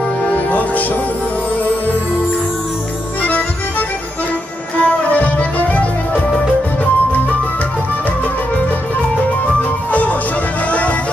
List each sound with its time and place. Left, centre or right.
0.2 s music: left
4.7 s music: left